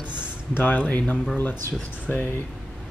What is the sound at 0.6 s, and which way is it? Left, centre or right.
Speech, left.